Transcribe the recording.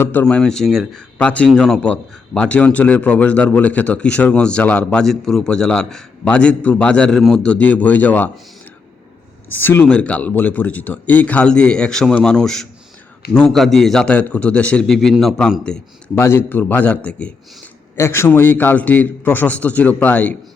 বৃহত্তর ময়মনসিংহের প্রাচীন জনপদ ভাটি অঞ্চলের প্রবেশদ্বার বলে খ্যাত কিশোরগঞ্জ জেলার বাজিতপুর উপজেলার বাজিতপুর বাজারের মধ্য দিয়ে বয়ে যাওয়া সিলুমের খাল বলে পরিচিত। এই খাল দিয়ে একসময় মানুষ নৌকা দিয়ে যাতায়াত করত দেশের বিভিন্ন প্রান্তে বাজিতপুর বাজার থেকে। একসময় এই খালটির প্রশস্ত ছিল প্রায়